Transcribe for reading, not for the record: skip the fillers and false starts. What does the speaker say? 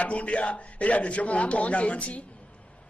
Ɖo ɖea eya ɖe fia be wo ŋutɔ nya ŋuti.